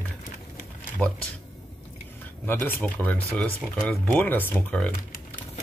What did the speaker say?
But not this smoke herring. So this smoke herring is boneless smoke herring.